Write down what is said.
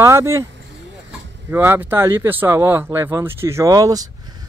Joab tá ali, pessoal, ó, levando os tijolos.